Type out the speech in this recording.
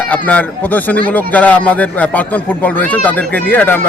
আপনার প্রদর্শনীমূলক যারা আমাদের প্রাক্তন ফুটবল রয়েছে তাদেরকে নিয়ে এটা আমরা।